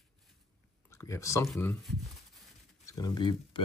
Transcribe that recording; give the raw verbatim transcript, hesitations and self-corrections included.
We have something. It's gonna be